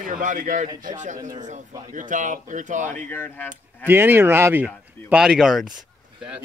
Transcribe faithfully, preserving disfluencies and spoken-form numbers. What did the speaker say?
Your bodyguard. You're tall. You're tall. Bodyguard has, has Danny and Robbie, bodyguards.